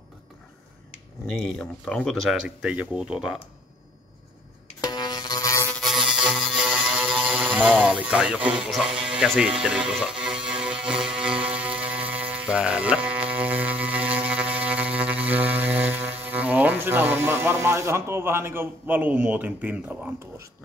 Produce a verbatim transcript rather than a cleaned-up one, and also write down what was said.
Niin, mutta onko tässä sitten joku tuota maali tai joku tuossa käsittely tuossa päällä? No on siinä varmaan, varmaan eiköhän tuo vähän niin kuin valumuotin pinta vaan tuosta.